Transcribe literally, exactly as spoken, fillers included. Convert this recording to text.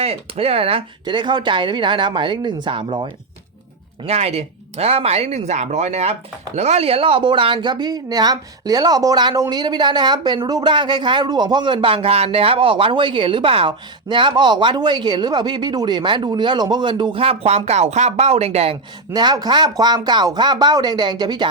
เขาเรียกอะไรนะ จะได้เข้าใจนะพี่นะนะหมายเลขหนึ่งสามร้อย ง่ายดินะหมายเลขหนึ่งสามร้อยนะครับ แล้วก็เหรียญหล่อโบราณครับพี่นะครับเหรียญหล่อโบราณองค์นี้นะพี่นะนะครับ เป็นรูปร่างคล้ายๆหลวงพ่อเงินบางคลานนะครับ ออกวัดห้วยเขนหรือเปล่านะครับออกวัดห้วยเขนหรือเปล่าพี่พี่ดูดิไหมดูเนื้อหลวงพ่อเงินดูคราบความเก่าคราบเบ้าแดงๆนะครับคราบความเก่าคราบเบ้าแดงๆจะพี่จ๋า